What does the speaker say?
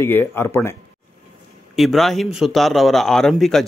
ಅರ್ಪಣೆ. ಇಬ್ರಾಹಿಂ ಸುತಾರ್ ರವರ ಆರಂಭಿಕ.